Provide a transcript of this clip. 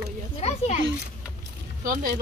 Gracias. ¿Dónde?